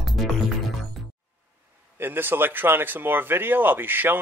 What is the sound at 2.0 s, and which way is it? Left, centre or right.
Speech, right.